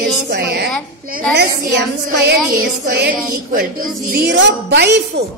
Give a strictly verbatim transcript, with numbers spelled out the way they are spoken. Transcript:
Square plus m square a square equal to zero by four.